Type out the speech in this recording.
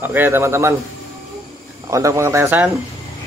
Oke teman-teman, untuk pengetesan.